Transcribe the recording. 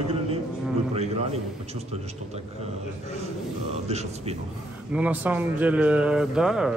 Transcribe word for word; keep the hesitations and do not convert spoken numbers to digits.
Выиграли, вы проиграли, вы почувствовали, что так э, дышит в спину. Ну, на самом деле, да.